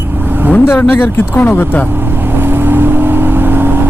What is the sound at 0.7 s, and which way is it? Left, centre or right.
Speech, left.